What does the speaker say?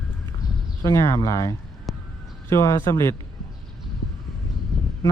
สวยงามหลาย ถือว่าสำเร็จ